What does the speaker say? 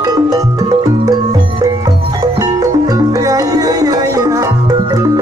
Ya ya ya ya.